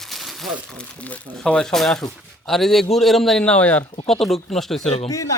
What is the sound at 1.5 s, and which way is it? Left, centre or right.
Speech, centre.